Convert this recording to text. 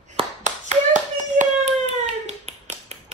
Champion!